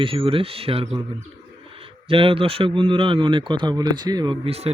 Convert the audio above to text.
বেশি করে শেয়ার করবেন। যাই হোক দর্শক বন্ধুরা, আমি অনেক কথা বলেছি এবং বিস্তারিত।